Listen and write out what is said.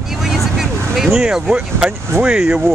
Его не заберут. Мы его Не, вы его.